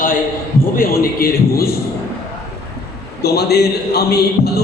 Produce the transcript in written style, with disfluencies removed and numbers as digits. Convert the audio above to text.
হবে অনেকের হুঁশ। তোমাদের আমি ভালো।